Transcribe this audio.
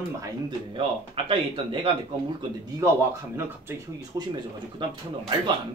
마인드예요. 아까 얘기했던 내가 내 거 물을 건데 네가 와 하면은 갑자기 혁이 소심해져가지고 그다음부터 형들 말도 안 하는.